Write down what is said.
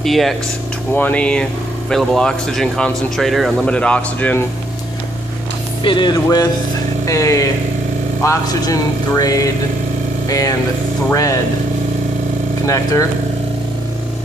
EX20 available oxygen concentrator, unlimited oxygen, fitted with a oxygen grade and thread connector.